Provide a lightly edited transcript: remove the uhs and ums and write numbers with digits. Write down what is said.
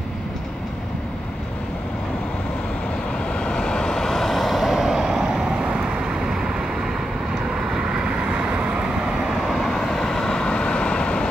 (no speech)